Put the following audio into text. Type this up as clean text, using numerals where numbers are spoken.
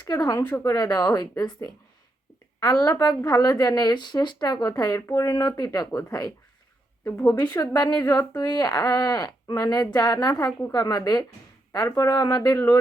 ধ্বংস করে দেওয়া হইতেছে। আল্লাহ পাক ভালো জানে এর শেষটা কোথায়, এর পরিণতিটা কোথায়। তো ভবিষ্যৎবাণী যতই মানে জানা থাকুক আমাদের, তারপরেও আমাদের।